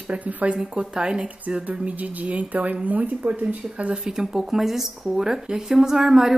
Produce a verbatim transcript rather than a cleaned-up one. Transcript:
Pra quem faz Nicotai, né, que precisa dormir de dia, então é muito importante que a casa fique um pouco mais escura. E aqui temos um armário.